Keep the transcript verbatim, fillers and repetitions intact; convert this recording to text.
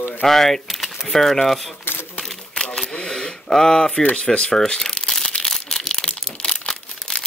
Alright, fair enough. Uh, Furious Fist first.